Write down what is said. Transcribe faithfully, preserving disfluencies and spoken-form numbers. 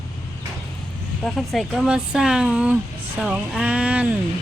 ป้าคำใสก็มาสั่งสองอัน